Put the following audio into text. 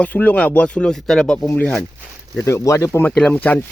Buah sulung lah, buah sulung setelah buat pemulihan. Kita tengok buah dia pun makin lama cantik.